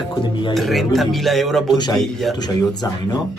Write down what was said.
Sacco di migliaia di euro. 30.000 euro a bottiglia. Tu c'hai lo zaino.